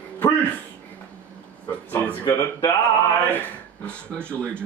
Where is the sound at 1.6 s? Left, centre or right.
Left.